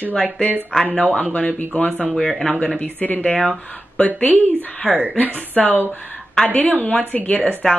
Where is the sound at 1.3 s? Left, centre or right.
Left.